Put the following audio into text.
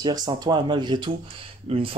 Saint-Ouen a malgré tout une